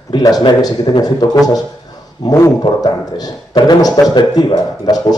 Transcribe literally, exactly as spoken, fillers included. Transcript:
Vilas medias e que teñen feito cousas moi importantes. Perdemos perspectiva das cousas.